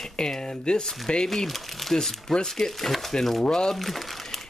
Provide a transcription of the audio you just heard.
And this baby, this brisket has been rubbed.